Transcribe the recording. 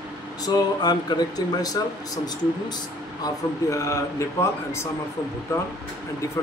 So I'm connecting myself. Some students are from Nepal and some are from Bhutan and different.